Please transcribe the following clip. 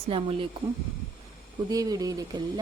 അസ്സലാമു അലൈക്കും. പുതിയ വീഡിയോയിലേക്ക്.